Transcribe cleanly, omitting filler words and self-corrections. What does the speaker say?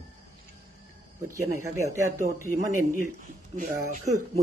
เพิ่นเขียนให้คักแล้ว แต่ตัวที่มาเน้นที่คือ